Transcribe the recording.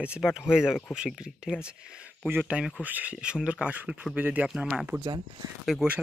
হয়েছে, বাট হয়ে যাবে খুব শীঘ্রই, ঠিক আছে। পুজোর টাইমে খুব সুন্দর কাশফুল ফুটবে যদি আপনারা মায়াপুর যান। ওই গোশালা।